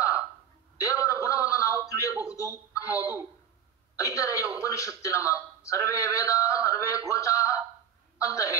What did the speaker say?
ದೇವರ ಗುಣವನ್ನು ನಾವು ತಿಳಿಯಬಹುದು ಅನ್ನೋದು ಐತರೇಯ ಉಪನಿಷತ್ತಿನ ಮಾತು. ಸರ್ವೇ ವೇದಾ ಸರ್ವೇ ಘೋಷಾಃ ಅಂತ ಹೇಳಿ.